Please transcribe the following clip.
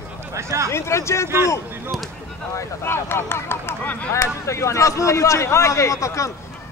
Intră în centru! Hai, ajută Ioane, ajută Intrați, mă, în centru, nu avem Ioane, haide! atacant.